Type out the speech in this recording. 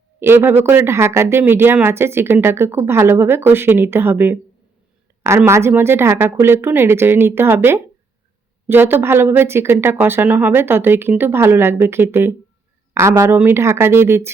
এভাবে করে ঢাকা দিয়ে মিডিয়াম আঁচে চিকেনটাকে খুব ভালোভাবে কষিয়ে নিতে হবে। আর মাঝে মাঝে ঢাকা খুলে একটু নেড়ে চেড়ে নিতে হবে। যত ভালোভাবে চিকেনটা কষানো হবে ততই কিন্তু ভালো লাগবে খেতে। আবারও আমি ঢাকা দিয়ে দিচ্ছি।